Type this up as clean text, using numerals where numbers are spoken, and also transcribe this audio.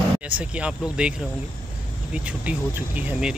जैसे कि आप लोग देख रहे होंगे अभी छुट्टी हो चुकी है मेरी।